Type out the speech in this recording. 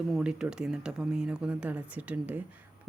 മൂടിയിട്ട് കൊടുത്തിരുന്നു കേട്ടോ. അപ്പോൾ മീനൊക്കെ ഒന്ന് തിളച്ചിട്ടുണ്ട്.